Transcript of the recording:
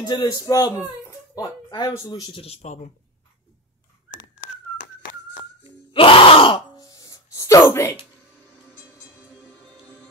To this problem. Oh, I have a solution to this problem. Ah! Stupid!